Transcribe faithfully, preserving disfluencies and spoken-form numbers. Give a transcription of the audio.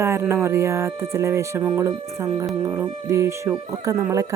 കാരണമറിയാത്ത ചില വിഷമങ്ങളും സങ്കടങ്ങളും ദേഷ്യവും ഒക്കെ നമ്മളെ.